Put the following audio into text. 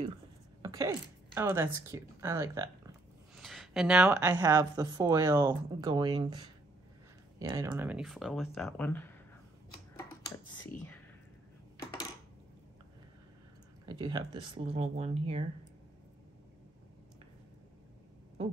Okay. Oh, that's cute. I like that. And now I have the foil going. Yeah, I don't have any foil with that one. Let's see. I do have this little one here. Oh,